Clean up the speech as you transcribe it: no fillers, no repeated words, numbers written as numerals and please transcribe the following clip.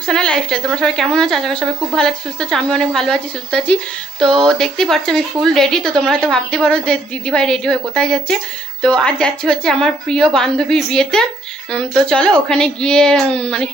Lifestyle. তোমরা সবাই কেমন আছো? আশা করি সবাই খুব ভালো আছো, সুস্থ আছো। আমি অনেক ভালো আছি, সুস্থ আছি। তো দেখতেই পাচ্ছ আমি ফুল রেডি। তো তোমরা হয়তো ভাবতে পারো যে দিদিভাই রেডি হয়ে কোথায় যাচ্ছে। তো আজ যাচ্ছি হচ্ছে আমার প্রিয় বান্ধবীর বিয়েতে। তো চলো ওখানে গিয়ে মানে।